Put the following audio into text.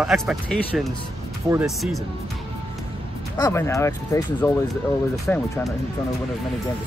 Expectations for this season? I mean, our expectations is always the same. We're trying to win as many games as